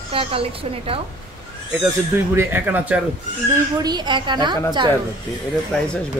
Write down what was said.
Collection এটাও। এটা হচ্ছে 2 ভরি 1 আনা 4 রত্তি। 2 ভরি 1 আনা 4 রত্তি। এটার প্রাইস আসবে।